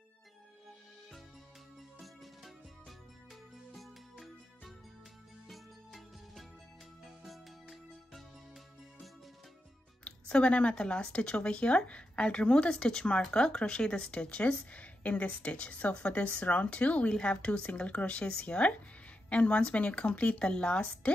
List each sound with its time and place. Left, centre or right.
3.7 s music: centre
10.0 s speech: left